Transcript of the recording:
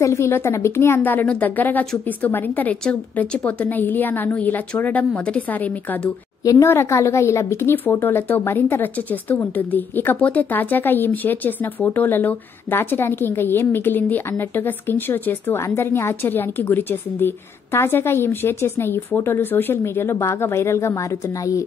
సెల్ఫీలో తన బికినీ అందాలను దగ్గరగా చూపిస్తూ మరింత రెచ్చిపోతున్న ఇలియానాను ఇలా చూడడం మొదటిసారేమీ కాదు. ఎన్నో రకాలుగా ఇలా బికినీ ఫోటోలతో మరింత రచ్చ చేస్తూ ఉంటుంది. ఇకపోతే తాజాగా ఈమె షేర్ చేసిన ఫోటోలలో దాచడానికి ఇంకా ఏం మిగిలింది అన్నట్టుగా స్కిన్ షో చేస్తూ అందరినీ ఆశ్చర్యానికి గురిచేసింది. తాజాగా ఈమె షేర్ చేసిన ఈ ఫోటోలు సోషల్ మీడియాలో బాగా వైరల్ గా మారుతున్నాయి.